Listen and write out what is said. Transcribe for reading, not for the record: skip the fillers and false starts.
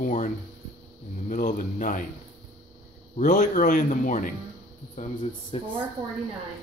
Born in the middle of the night, really early in the morning. What time is it? 6? 4:49.